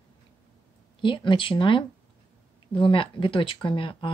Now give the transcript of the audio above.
И начинаем двумя виточками.